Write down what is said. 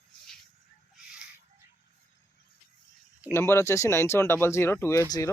Number వచ్చేసి 9700280.